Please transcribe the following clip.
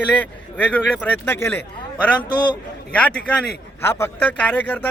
केले, वेगवेगळे प्रयत्न केले, परंतु या ठिकाणी हा फक्त कार्यकर्ता.